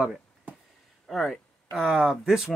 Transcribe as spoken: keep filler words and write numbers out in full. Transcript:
Love it. All right, uh, this one.